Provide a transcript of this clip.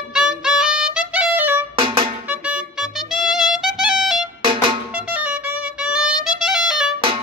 (no speech)